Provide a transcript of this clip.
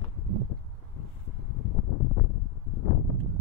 (no speech)